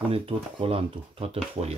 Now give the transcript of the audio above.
Pune tot colantul, toată folia.